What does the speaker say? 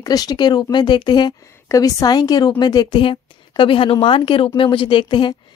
कृष्ण के रूप में देखते हैं, कभी साईं के रूप में देखते हैं, कभी हनुमान के रूप में मुझे देखते हैं।